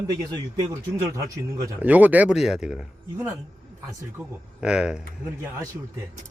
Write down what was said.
300에서 600으로 증설도 할 수 있는 거잖아. 요거 내버려야 돼, 그래. 이건 안 쓸 거고. 예. 이건 그냥 아쉬울 때.